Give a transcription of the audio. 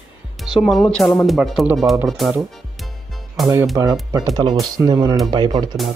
So మనలో చాలామంది బట్టతలతో బాధపడుతున్నారు, అలాగే బట్టతల వస్తుందేమోనని భయపడుతున్నారు.